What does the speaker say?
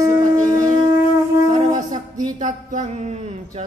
सर्वशक्ति तत्त्वं च।